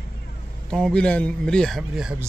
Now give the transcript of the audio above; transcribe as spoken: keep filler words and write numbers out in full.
طوموبيله مليحة مليحة.